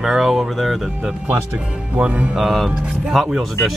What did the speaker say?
Camaro over there, the plastic one, Hot Wheels edition.